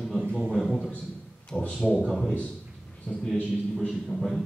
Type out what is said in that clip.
Новая отрасль, of small companies состоящая из небольших компаний.